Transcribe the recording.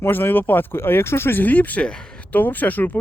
Можна і лопаткою. А якщо щось глибше, то взагалі шуруповерт.